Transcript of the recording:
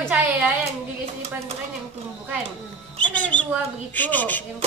Percaya ya, yang di sini tu kan yang tumbuh kan. Kan ada dua begitu, yang